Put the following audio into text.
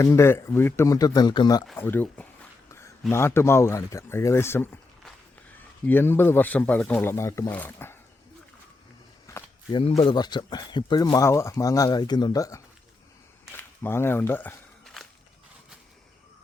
എന്റെ വീട്ടുമുറ്റത്ത് നിൽക്കുന്ന ഒരു നാട്ടുമാവ് കാണിക്കാം. ഏകദേശം 80 വർഷം പഴക്കമുള്ള നാട്ടുമാവാണ്. 80 വർഷം. ഇപ്പോഴും മാങ്ങ കായ്ക്കുന്നുണ്ട്, മാങ്ങയുണ്ട്.